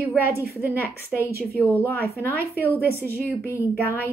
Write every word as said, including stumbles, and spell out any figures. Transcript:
Ready for the next stage of your life. And I feel this is you being guided.